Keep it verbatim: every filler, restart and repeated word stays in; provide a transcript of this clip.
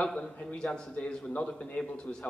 Without them, Henry Dancer Days would not have been able to as held.